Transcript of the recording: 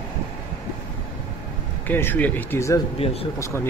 كاين شوية اهتزاز bien sûr parce que.